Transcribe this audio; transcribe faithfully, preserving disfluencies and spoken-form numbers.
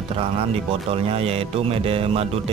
Keterangan di botolnya yaitu madu.